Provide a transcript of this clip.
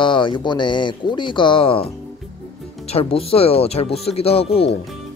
이번에 꼬리가 잘 못 써요. 잘 못 쓰기도 하고.